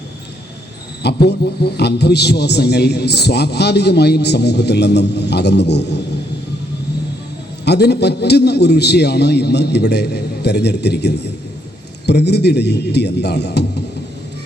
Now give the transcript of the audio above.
അപ്പോൾ അന്ധവിശ്വാസങ്ങൾ സ്വാഭാവികമായും സമൂഹത്തിൽ നിന്നും അകന്നുപോകും. അതിന് പറ്റുന്ന ഒരു വിഷയമാണ് ഇന്ന് ഇവിടെ തിരഞ്ഞെടുത്തിരിക്കുന്നത്. പ്രകൃതിയുടെ യുക്തി എന്താണ്?